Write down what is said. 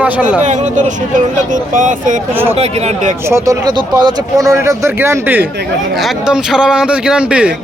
মাশাআল্লাহ। এখনো ধরো 17টা দুধ পাওয়া আছে, 15টা গ্যারান্টি। 17 লিটার দুধ পাওয়া যাচ্ছে, 15 লিটার দুধের গ্যারান্টি, একদম সারা বাংলাদেশ গ্যারান্টি।